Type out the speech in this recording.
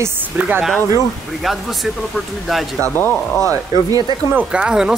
Brigadão, viu? Obrigado você pela oportunidade. Tá bom? Ó, eu vim até com o meu carro, eu não